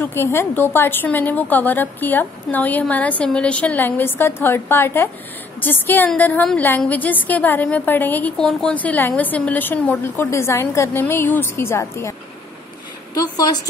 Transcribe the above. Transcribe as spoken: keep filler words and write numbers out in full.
चुके हैं। दो पार्ट्स में मैंने वो कवर अप किया। नाउ ये हमारा सिमुलेशन लैंग्वेज का थर्ड पार्ट है, जिसके अंदर हम लैंग्वेजेस के बारे में पढ़ेंगे कि कौन कौन सी language simulation model को डिजाइन करने में यूज की जाती है। तो फर्स्ट।